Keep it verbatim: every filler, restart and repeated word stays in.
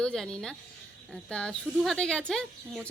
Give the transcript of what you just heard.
জানি না। তা শুধু হাতে গেছে। মোচা।